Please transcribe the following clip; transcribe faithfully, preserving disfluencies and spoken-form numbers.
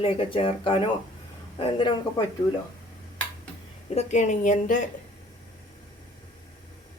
ചേർക്കാനോ എന്തിനൊക്കെ പറ്റുമല്ലോ. ഇതൊക്കെയാണ് എന്റെ.